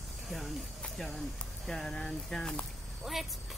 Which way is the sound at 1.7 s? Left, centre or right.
Centre.